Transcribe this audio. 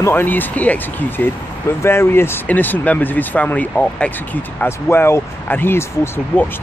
Not only is he executed, but various innocent members of his family are executed as well, and he is forced to watch.